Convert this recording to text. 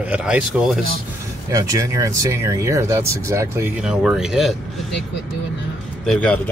At high school, his junior and senior year, that's exactly, where he hit. But they quit doing that. They've got a